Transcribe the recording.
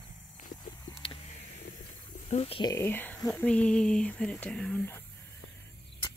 Okay, let me put it down.